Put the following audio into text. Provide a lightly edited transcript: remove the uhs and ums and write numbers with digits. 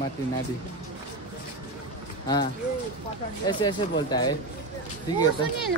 माटी नदी। हाँ, ऐसे ऐसे बोलता है, ठीक है। तो।